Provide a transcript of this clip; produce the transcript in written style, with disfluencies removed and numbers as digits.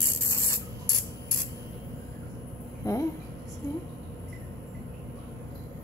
Okay, see?